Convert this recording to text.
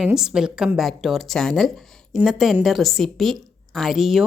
Friends, welcome back to our channel. ഇന്നത്തെ എന്റെ recipe അരിയോ.